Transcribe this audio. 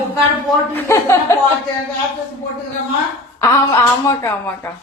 உட்காந்து போட்டு போட்டுக்கிறோமா? ஆமா, ஆமாக்கா, ஆமாக்கா.